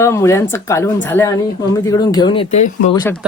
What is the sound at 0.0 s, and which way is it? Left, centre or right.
Speech, centre.